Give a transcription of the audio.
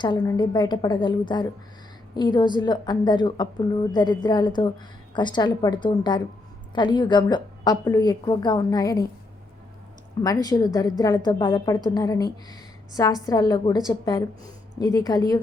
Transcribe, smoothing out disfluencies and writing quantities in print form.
నుండి బయటపడగలుగుతారు. ఈ రోజుల్లో అందరూ అప్పులు దరిద్రాలతో కష్టాలు పడుతూ ఉంటారు. కలియుగంలో అప్పులు ఎక్కువగా ఉన్నాయని, మనుషులు దరిద్రాలతో బాధపడుతున్నారని శాస్త్రాల్లో కూడా చెప్పారు. ఇది కలియుగ.